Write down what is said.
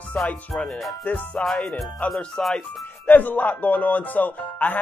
Sites running at this site and other sites. There's a lot going on, so I